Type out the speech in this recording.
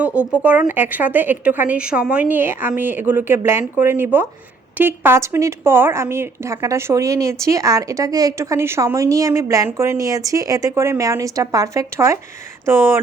উপকরণ একসাথে একটুখানি সময় নিয়ে আমি এগুলোকে ব্লেন্ড করে নিব। ঠিক 5 মিনিট পর আমি ঢাকনাটা সরিয়ে নিয়েছি আর এটাকে একটুখানি সময় নিয়ে আমি ব্লেন্ড করে নিয়েছি, এতে করে মেয়োনিজটা পারফেক্ট হয়। তো।